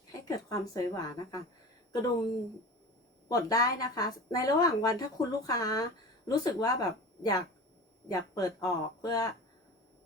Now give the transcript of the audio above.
ให้เกิดความสวยหวานนะคะ กระดุม ปลดได้นะคะ ในระหว่างวันถ้าคุณลูกค้ารู้สึกว่าแบบอยากเปิดออกเพื่อ